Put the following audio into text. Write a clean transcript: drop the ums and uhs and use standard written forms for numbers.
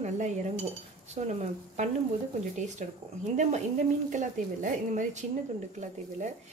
நல்லா இறங்கும். ஸோ நம்ம பண்ணும்போது கொஞ்சம் டேஸ்ட் இருக்கும். இந்த மீனுக்கெல்லாம் தேவையில்லை, இந்த மாதிரி சின்ன துண்டுக்கெல்லாம் தேவையில்லை.